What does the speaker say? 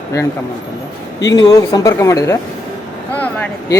ರೇಣುಕಮ್ಮ ಅಂತಂದು. ಈಗ ನೀವು ಹೋಗಿ ಸಂಪರ್ಕ ಮಾಡಿದರೆ? ಹ್ಞೂ, ಮಾಡಿದ್ವಿ.